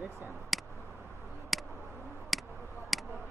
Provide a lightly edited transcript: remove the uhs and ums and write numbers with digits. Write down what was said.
দেখছেন?